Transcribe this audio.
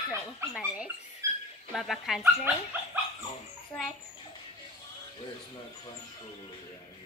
So open my legs, my back and swing. So like, Where's my controller?